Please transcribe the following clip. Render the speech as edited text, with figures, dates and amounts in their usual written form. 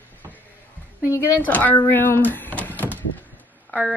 When you get into our room